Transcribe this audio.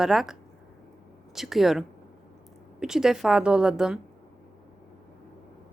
Olarak çıkıyorum. 3 defa doladım.